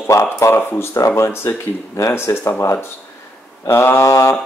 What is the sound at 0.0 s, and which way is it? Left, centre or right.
Speech, left.